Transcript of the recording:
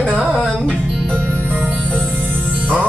On.